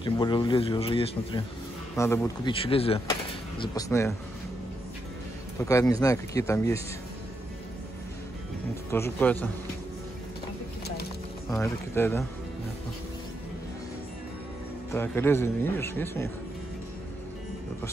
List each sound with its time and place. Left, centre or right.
0.0 s speech: centre
5.6 s speech: centre
8.9 s speech: centre
11.5 s speech: centre
14.9 s speech: centre